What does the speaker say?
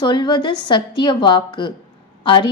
சொல்வது சத்திய வாக்கு.